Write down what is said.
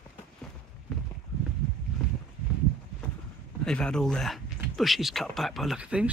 They've had all their bushes cut back by the look of things.